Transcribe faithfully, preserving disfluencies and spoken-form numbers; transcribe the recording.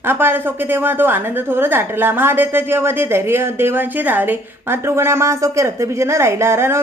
अपार सौख्य तेव्हा तो आनंद थोर दाटला. महादैत्याची अवधी धैर्य देवांशी झाले. मातृगणा महासौख्य रक्तबीजन राहिला. रण.